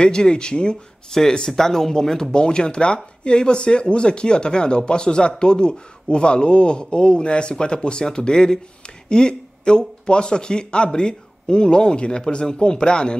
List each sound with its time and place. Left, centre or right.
0.0 s speech: left
1.4 s speech: centre
2.3 s a man's voice: left